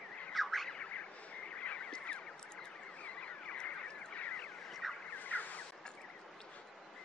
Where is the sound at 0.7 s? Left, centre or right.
Left.